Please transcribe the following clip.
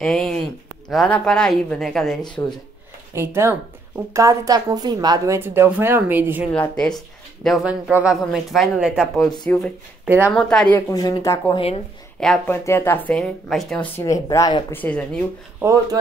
Lá na Paraíba, né, galera, em Souza. Então, o card está confirmado entre o Delvani Almeida e Júnior Laterça. Delvani provavelmente vai no Leta Apollo Silver. Pela montaria que o Júnior tá correndo, é a Pantera tá fêmea, mas tem o Siller Braia, a Princesa Nil, outro.